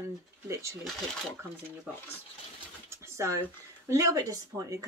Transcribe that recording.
Literally pick what comes in your box. So I'm a little bit disappointed.